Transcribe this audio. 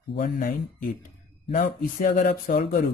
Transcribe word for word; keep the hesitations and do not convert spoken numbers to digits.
one nine eight. Now इसे अगर आप सॉल्व करोगे।